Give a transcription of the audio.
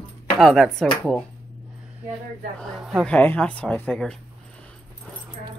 Oh, that's so cool. Yeah, they're exactly. Okay, that's what I figured.